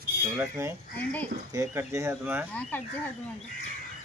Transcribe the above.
శుభలక్ష్మి, అండి. Cake cut చేసేద్దామా? Cut చేసేద్దామండి.